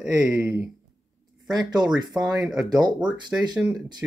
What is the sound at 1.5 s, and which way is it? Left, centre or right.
Speech, right.